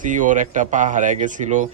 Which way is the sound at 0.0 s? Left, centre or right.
Right.